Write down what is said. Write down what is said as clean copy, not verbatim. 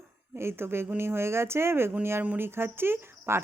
এই তো বেগুনি হয়ে গেছে, বেগুনি আর মুড়ি খাচ্ছি।